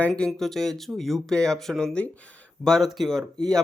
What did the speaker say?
బ్యాంకింగ్తో చేయొచ్చు, UPI option ఉంది, Bharat QR ఈ.